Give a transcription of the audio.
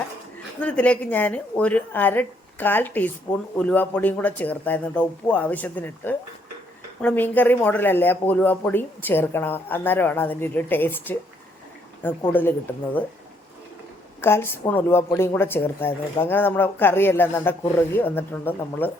എന്നിട്ട് ഇതിലേക്ക് ഞാൻ ഒരു കാൽ ടീസ്പൂൺ ഉലുവാപ്പൊടിയും കൂടെ ചേർത്തായിരുന്നു കേട്ടോ. ഉപ്പും ആവശ്യത്തിനിട്ട്. നമ്മൾ മീൻകറി മോഡലല്ലേ, അപ്പോൾ ഉലുവാപ്പൊടിയും ചേർക്കണം, അന്നേരമാണ് അതിന്റെ ഒരു ടേസ്റ്റ് കൂടുതൽ കിട്ടുന്നത്. കാൽ സ്പൂൺ ഉലുവാപ്പൊടിയും കൂടെ ചേർത്തായിരുന്നു കേട്ടോ. അങ്ങനെ നമ്മുടെ കറിയെല്ലാം നല്ല കുറുകി വന്നിട്ടുണ്ട്. നമ്മൾ